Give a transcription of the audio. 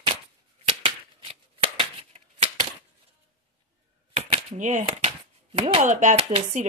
Yeah. You all about to see the